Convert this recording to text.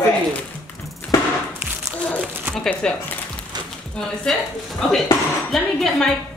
For you. Okay, so you want to sit? Okay, let me get my.